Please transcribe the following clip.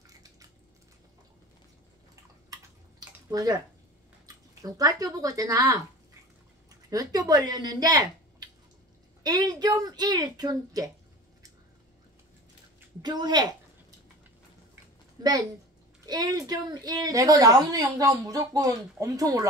맞아. 좀 까쭈보고 있잖아. 유튜브 올렸는데 1.1 준게. 주해. 맨 1.1. 내가 나오는 영상은 무조건 엄청 올라.